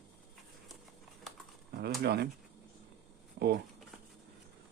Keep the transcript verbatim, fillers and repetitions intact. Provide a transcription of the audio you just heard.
Зараз глянемо. О.